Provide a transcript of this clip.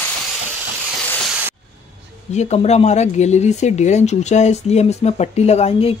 ये कमरा हमारा गैलरी से 1.5 इंच ऊंचा है, इसलिए हम इसमें पट्टी लगाएंगे।